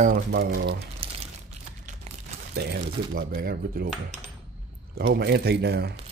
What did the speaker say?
Down my they had a Ziploc bag. I ripped it open to hold my intake down.